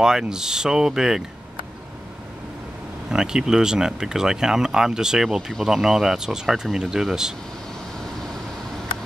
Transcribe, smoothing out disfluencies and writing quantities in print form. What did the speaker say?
Widens so big. And I keep losing it because I can't, I'm disabled, people don't know that, so it's hard for me to do this.